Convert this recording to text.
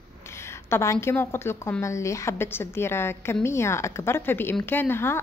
طبعا كما قلت لكم اللي حبت تدير كمية أكبر فبامكانها.